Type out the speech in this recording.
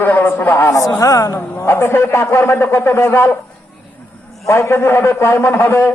সুবহানাল্লাহ। অত সেই তাকওয়ার মধ্যে কত ভেজাল, কয় কেজি হবে, কয় মণ হবে।